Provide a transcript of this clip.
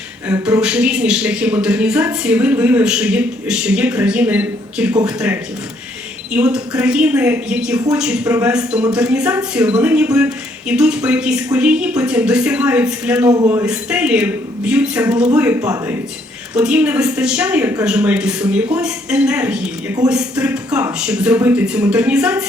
Про різні шляхи модернізації він виявив, що є країни кількох треків. І от країни, які хочуть провести модернізацію, вони ніби йдуть по якійсь колії, потім досягають скляного стелі, б'ються головою і падають. От їм не вистачає, каже Медісон, якоїсь енергії, якогось стрибка, щоб зробити цю модернізацію.